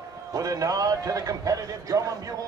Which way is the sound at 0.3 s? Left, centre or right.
Right.